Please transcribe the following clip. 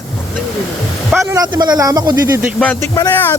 Paano natin malalaman kung di titikman? Tikman na yan!